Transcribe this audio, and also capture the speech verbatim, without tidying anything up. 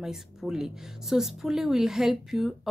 My spoolie. So spoolie will help you.